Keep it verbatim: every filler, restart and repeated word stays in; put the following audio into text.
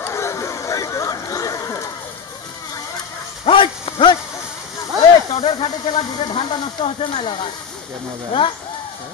এই চটের খাটে কেলা দুটো ধানটা নষ্ট হচ্ছে না লাগা। হ্যাঁ।